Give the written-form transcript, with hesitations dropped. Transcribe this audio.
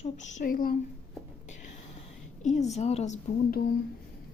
Обшила. І зараз буду.